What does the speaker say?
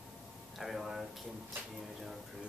I really want to continue to improve.